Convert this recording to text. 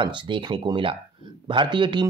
देखने को मिला। भारतीय टीम।